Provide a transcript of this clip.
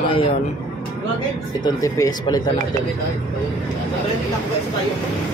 Ngayon, itong TPS palitan natin.